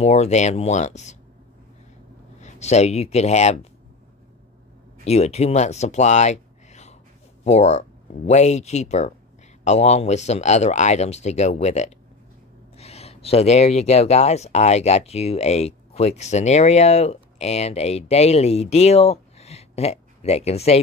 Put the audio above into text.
More than once. So you could have you a 2-month supply for way cheaper, along with some other items to go with it. So there you go, guys. I got you a quick scenario and a daily deal that can save